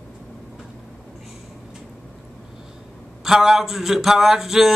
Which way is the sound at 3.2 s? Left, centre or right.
Centre.